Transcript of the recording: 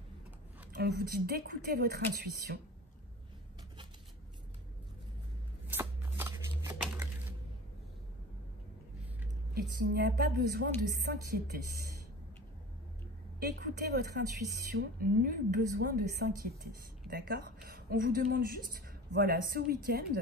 On vous dit d'écouter votre intuition. Et qu'il n'y a pas besoin de s'inquiéter. Écoutez votre intuition, nul besoin de s'inquiéter, d'accord? On vous demande juste, voilà, ce week-end,